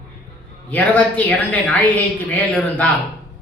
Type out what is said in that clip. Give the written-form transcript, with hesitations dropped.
22 நாழிகைக்கு மேல் இருந்தால்.